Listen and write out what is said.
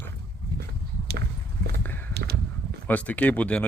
Ось такий будинок.